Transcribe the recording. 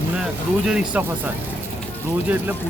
ને રોજે રિક્ષા ફસાય, રોજે એટલે.